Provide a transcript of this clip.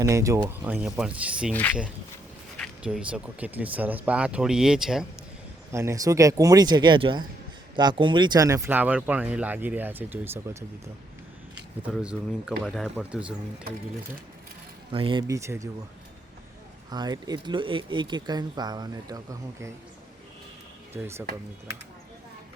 અને જો અહીંયા પણ સિંગ છે, જોઈ શકો કેટલી સરસ. પણ આ થોડી એ છે અને શું કહે, કુમળી છે કે જો આ તો આ કુમળી છે અને ફ્લાવર પણ અહીં લાગી રહ્યા છે, જોઈ શકો છો મિત્રો. થોડું ઝૂમિંગ વધારે પડતું ઝૂમિંગ થઈ ગયેલું છે. અહીંયા બી છે, જુઓ. હા, એટલું એક એક કઈ પાવાનું તો શું કહે, જોઈ શકો મિત્રો.